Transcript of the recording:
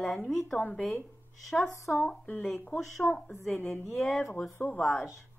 La nuit tombée, chassant les cochons et les lièvres sauvages.